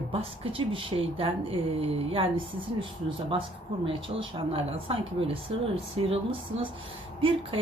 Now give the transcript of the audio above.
Baskıcı bir şeyden, yani sizin üstünüze baskı kurmaya çalışanlardan sanki böyle sıyrılmışsınız. Bir kaya.